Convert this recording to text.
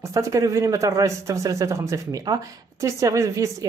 Static revenu مثلا راهي 6.35%. Test service.